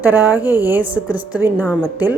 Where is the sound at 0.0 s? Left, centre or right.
Centre.